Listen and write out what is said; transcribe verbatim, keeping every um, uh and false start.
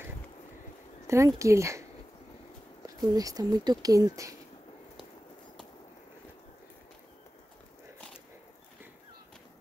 Tranquila, porque não está muito quente.